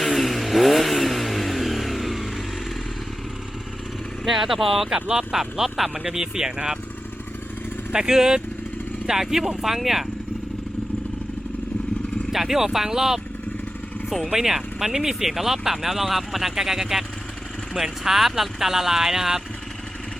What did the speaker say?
เนี่ยครับแต่พอกลับรอบต่ำรอบต่ำมันจะมีเสียงนะครับ แต่คือ จากที่ผมฟังเนี่ย จากที่ผมฟังรอบ สูงไปเนี่ย มันไม่มีเสียงแต่รอบต่ำนะลองครับมันดังแก๊กแก๊กแก๊ก เหมือนชาร์ปจะละลายนะครับ